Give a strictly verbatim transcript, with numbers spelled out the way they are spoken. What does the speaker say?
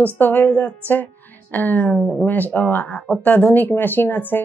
সুস্থ হয়ে যাচ্ছে। অত্যাধুনিক মেশিন আছে।